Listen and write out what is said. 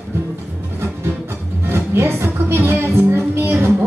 Вместо купенять нам мир.